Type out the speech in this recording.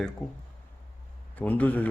있고 온도 조절.